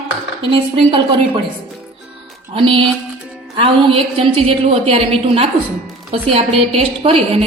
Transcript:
એને સ્પ્રિંકલ કરવી પડે છે. અને આ હું 1 ચમચી જેટલું અત્યારે મીઠું નાખું છું. પછી આપણે ટેસ્ટ કરી અને.